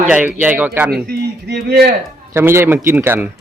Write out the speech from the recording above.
ใหญ่กว่ากัน ស៊ីគ្នាវា จะไม่แยกมากินกัน